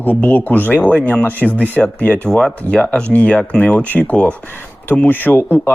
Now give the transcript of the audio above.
Блоку живлення на 65 Вт я аж ніяк не очікував, тому що у